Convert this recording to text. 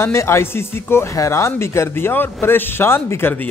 ने आईसीसी को हैरान भी कर दिया और परेशान भी कर दिया।